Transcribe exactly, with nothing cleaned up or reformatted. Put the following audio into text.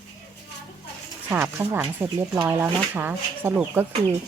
ฉาบข้างหลังเสร็จเรียบร้อยแล้วนะคะ สรุปก็คือ